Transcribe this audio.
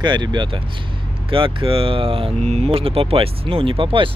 Ребята, как можно попасть? Ну, не попасть.